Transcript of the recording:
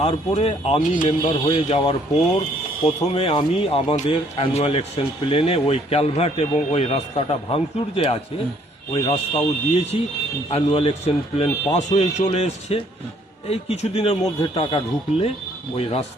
তারপরে আমি মেম্বার হয়ে যাওয়ার পর প্রথমে আমি আমাদের অ্যানুয়াল অ্যাকশন প্ল্যানে ওই ক্যালভার্ট এবং ওই রাস্তাটা ভাঙচুর যে আছে ওই রাস্তাও দিয়েছি। Annual action plan pass হয়ে চলে এসছে। এই কিছুদিনের মধ্যে টাকা ঢুকলে ওই রাস্তা।